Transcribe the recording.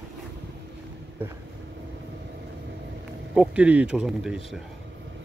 꽃길이 조성되어 있어요.